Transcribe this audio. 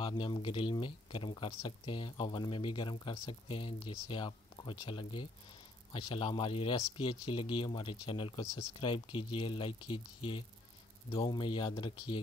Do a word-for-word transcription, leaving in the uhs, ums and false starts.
बाद में हम ग्रिल में गर्म कर सकते हैं, ओवन में भी गर्म कर सकते हैं, जिससे आपको अच्छा लगे। माशाल्लाह हमारी रेसिपी अच्छी लगी, हमारे चैनल को सब्सक्राइब कीजिए, लाइक कीजिए, दुआओं में याद रखिए।